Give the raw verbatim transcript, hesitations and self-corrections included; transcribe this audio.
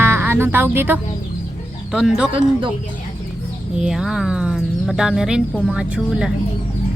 Anong tawag dito? Tondok. Tundok. Yan. Madami rin po mga chula.